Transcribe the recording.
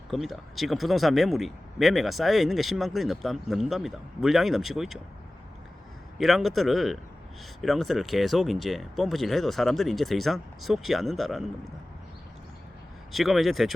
겁니다. 지금 부동산 매물이 매매가 쌓여 있는 게 10만 건이 넘는답니다. 물량이 넘치고 있죠. 이러한 것들을 계속 이제 펌프질 해도 사람들이 이제 더 이상 속지 않는다라는 겁니다. 지금 이제 대출.